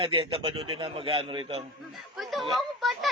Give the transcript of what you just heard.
DSWD na mag-ano rito. Ba't ako bata?